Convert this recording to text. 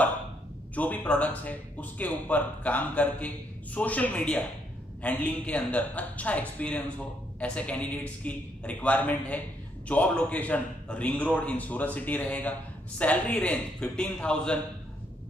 जो भी प्रोडक्ट्स है उसके ऊपर काम करके social media handling के अंदर अच्छा एक्सपीरियंस हो, ऐसे कैंडिडेट्स की रिक्वायरमेंट है। Job location ring road in Surat city रहेगा। Salary range 15,000।